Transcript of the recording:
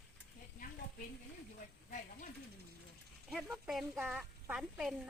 เฮ็ดหยังบ่เป็นก็ยังสิว่าได้รางวัลที่หนึ่งอยู่ เฮ็ดบ่เป็นกะฝันเป็น